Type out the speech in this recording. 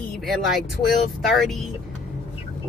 At like 12:30.